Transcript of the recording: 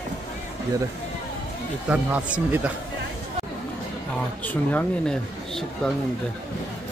일단 왔습니다. 아, 춘향이네 식당인데.